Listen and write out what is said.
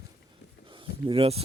Biraz.